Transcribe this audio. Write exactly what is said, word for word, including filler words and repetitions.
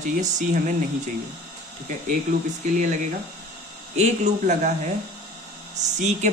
चाहिए, सी हमें नहीं चाहिए, ठीक है। एक लूप इसके लिए लगेगा, एक लूप लगा है सी के।